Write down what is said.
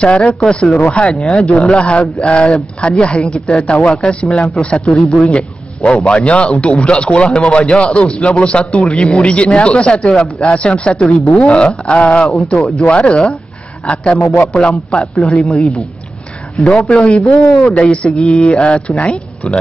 Secara keseluruhannya jumlah hadiah yang kita tawarkan RM91,000. Wow, banyak untuk budak sekolah, memang banyak tu. RM91,000 untuk 91,000 untuk juara akan membawa pulang 45,000. 20,000 dari segi tunai.